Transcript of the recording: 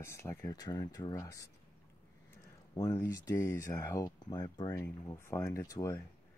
Like they're turning to rust. One of these days I hope my brain will find its way.